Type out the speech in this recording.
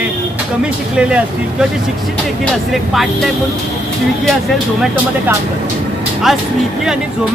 कमी शिकलेले असतील किंवा जे शिक्षित देखील असतील, एक पार्ट टाईम म्हणून स्विगी असेल, झोमॅटोमध्ये काम करतात. आज स्विगी आणि झोमॅटो.